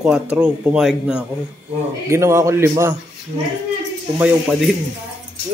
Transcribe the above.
4, pumayag na ako. Ginawa ko 5. Pumayaw pa din.